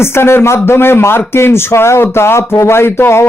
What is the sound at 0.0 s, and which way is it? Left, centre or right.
Speech, left.